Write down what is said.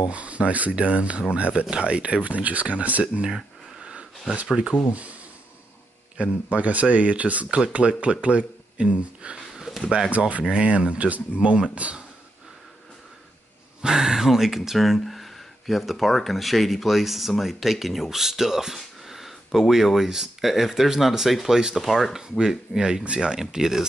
Nicely done. I don't have it tight. Everything's just kind of sitting there. That's pretty cool. And like I say, it's just click, click, click, click, and the bag's off in your hand in just moments. Only concern, if you have to park in a shady place and somebody taking your stuff. But we always, if there's not a safe place to park, you can see how empty it is.